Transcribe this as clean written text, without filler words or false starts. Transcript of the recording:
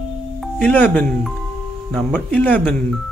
11. Number 11.